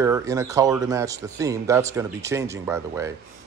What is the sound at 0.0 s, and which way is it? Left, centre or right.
A man's voice, centre.